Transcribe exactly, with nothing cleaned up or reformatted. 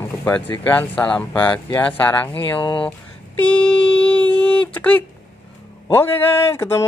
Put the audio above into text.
Kebajikan, salam bahagia, sarang hiu. Pi ceklik. Oke guys, ketemu.